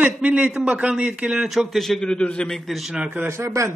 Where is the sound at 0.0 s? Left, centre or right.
Centre.